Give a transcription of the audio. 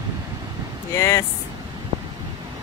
Yes.